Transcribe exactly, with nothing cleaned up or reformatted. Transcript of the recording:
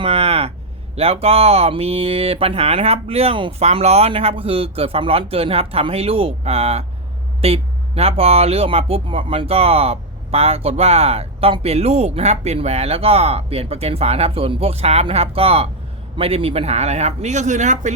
มา แล้วก็มีปัญหานะครับเรื่องความร้อนนะครับ ก็คือเกิดความร้อนเกินนะครับทำให้ลูกอ่า ติดนะครับ พอรื้อออกมาปุ๊บมันก็ปรากฏว่าต้องเปลี่ยนลูกนะครับ เปลี่ยนแหวนแล้วก็เปลี่ยนประเก็นฝานะครับ ส่วนพวกชาร์ปนะครับ ก็ไม่ได้มีปัญหาอะไรครับ นี่ก็คือนะครับเป็น